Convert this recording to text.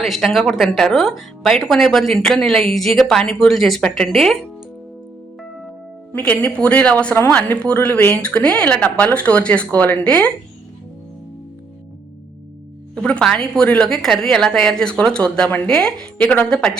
ఇష్టంగా కూడా తింటారు. బయట కొనే బదులు ఇంట్లోనే ఇలా ఈజీగా పానీపూరీలు చేసి పెట్టండి. మీకు ఎన్ని పూరీలు అవసరమో అన్ని పూరీలు వేయించుకుని ఇలా డబ్బాలో స్టోర్ చేసుకోవాలండి. ఇప్పుడు పానీపూరిలోకి కర్రీ ఎలా తయారు చేసుకోవాలో చూద్దామండి. ఇక్కడ ఉంది పచ్చి